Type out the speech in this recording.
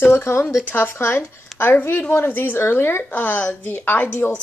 Silicone, the tough kind. I reviewed one of these earlier, the Ideal.